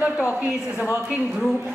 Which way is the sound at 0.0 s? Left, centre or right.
Right.